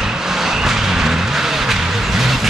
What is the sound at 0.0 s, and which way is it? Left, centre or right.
Vehicle, centre.